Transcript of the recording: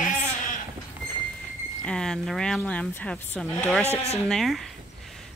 And the ram lambs have some Dorsets in there.